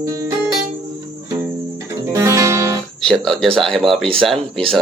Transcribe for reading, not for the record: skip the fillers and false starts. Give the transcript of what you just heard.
Shout out dyan sa aking mga pinsan, pinsan.